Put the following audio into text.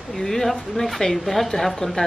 You have next time you have to have contact.